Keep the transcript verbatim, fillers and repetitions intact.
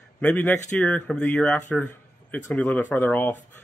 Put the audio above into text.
Maybe next year, maybe the year after, it's gonna be a little bit further off.